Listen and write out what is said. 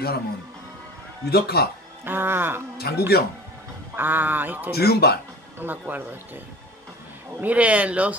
이 사람은 유덕화, Ah, 장국영, ah, este no, 주윤발. No me acuerdo este. Miren, los